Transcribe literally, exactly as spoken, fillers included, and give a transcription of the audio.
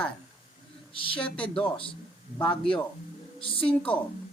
seven dos, Baguio. five.